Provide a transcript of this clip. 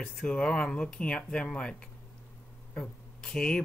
Too low. I'm looking at them like, okay,